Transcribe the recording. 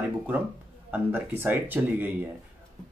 Buckram अंदर की side चली गई है।